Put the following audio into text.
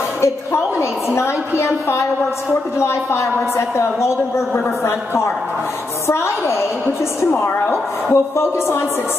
It culminates 9 p.m. fireworks, 4th of July fireworks at the Woldenberg Riverfront Park. Friday, which is tomorrow, will focus on success.